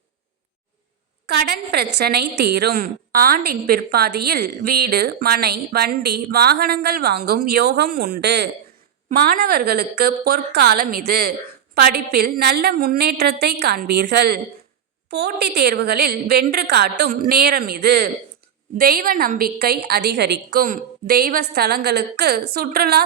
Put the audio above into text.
கடன் பிரச்சனை தீரும். ஆண்டின் பிற்பாதியில் வீடு, மனை, வண்டி, வாகனங்கள் வாங்கும் யோகம் உண்டு. மாணவர்களுக்கு பொற்காலம் இது. படிப்பில் நல்ல முன்னேற்றத்தை காண்பீர்கள். போட்டித் தேர்வுகளில் வென்று காட்டும் நேரம் இது. தெய்வ நம்பிக்கை அதிகரிக்கும். தெய்வ ஸ்தலங்களுக்கு சுற்றுலா.